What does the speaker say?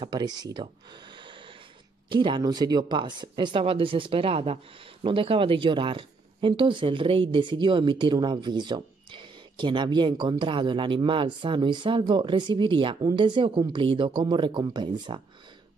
Desaparecido. Kira no se dio paz, estaba desesperada, no dejaba de llorar. Entonces el rey decidió emitir un aviso. Quien había encontrado el animal sano y salvo recibiría un deseo cumplido como recompensa.